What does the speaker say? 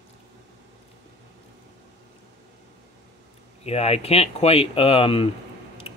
Yeah, I can't quite.